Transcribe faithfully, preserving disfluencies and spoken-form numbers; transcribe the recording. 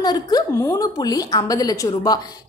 ஓனருக்கு மூணு புள்ளி ஐம்பது லட்சம் ரூபாய்.